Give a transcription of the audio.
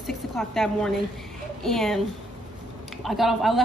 6 o'clock that morning, and I got off. I left.